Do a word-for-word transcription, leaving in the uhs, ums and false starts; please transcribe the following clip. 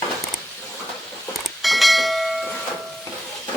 (no speech)